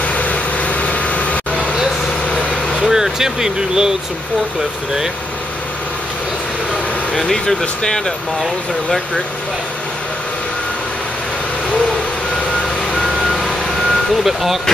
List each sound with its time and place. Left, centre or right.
0.0 s vehicle: left
2.8 s speech: centre
7.2 s speech: centre
13.0 s vehicle: centre
14.2 s speech: centre